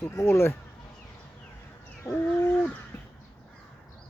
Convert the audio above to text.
สุดนู่นเลย โอ้